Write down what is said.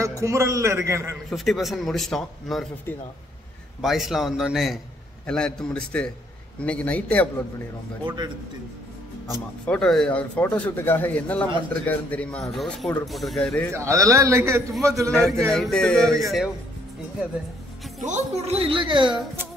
குமுறல்ல இருக்கேன் நான். 50% முடிச்சிட்டோம், இன்னொரு 50 தான். பாய்ஸ்லாம் வந்தோடனே எல்லாம் எடுத்து முடிச்சுட்டு இன்னைக்கு நைட்டே அப்லோட் பண்ணிடுவோம். போட்டோ எடுத்துட்டு. ஆமாம், ஃபோட்டோ. அவர் ஃபோட்டோ ஷூட்டுக்காக என்னெல்லாம் பண்ணிருக்காருன்னு தெரியுமா? ரோஸ் பவுடர் போட்டிருக்காரு. அதெல்லாம் இல்லைங்க, சும்மா சொல்லுவாங்க. நைட்டு சேவ் எங்க அது? ரோஸ் பவுடர்லாம் இல்லைங்க.